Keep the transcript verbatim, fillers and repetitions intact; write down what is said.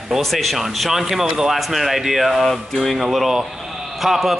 We'll say Sean. Sean came up with the last minute idea of doing a little pop-up.